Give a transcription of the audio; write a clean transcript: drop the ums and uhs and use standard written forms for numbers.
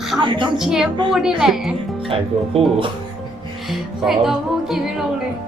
ขำตรงเชฟพูดนี่แหละ ไข่ตัวผู้ ไข่ตัวผู้กินไม่ลงเลย